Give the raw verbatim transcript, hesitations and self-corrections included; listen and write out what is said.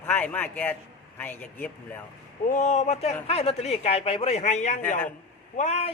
พ่ายมาแกให้อยากเย็บแล้ว โอ้ว่าแต่ไพ่ลอตเตอรี่ไกลไปบ่ได้ให้อย่างเดียวว้าย